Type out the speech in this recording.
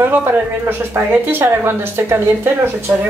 Luego para hervir los espaguetis, ahora cuando esté caliente los echaré.